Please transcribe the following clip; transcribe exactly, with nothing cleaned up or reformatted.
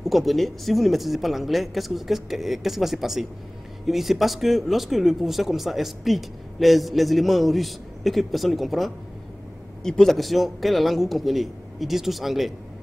Vous comprenez? Si vous ne maîtrisez pas l'anglais, qu'est-ce que, qu'est-ce, qu'est-ce qui va se passer? C'est parce que lorsque le professeur comme ça explique les, les éléments en russe et que personne ne comprend, il pose la question, quelle est la langue vous comprenez? Ils disent tous anglais.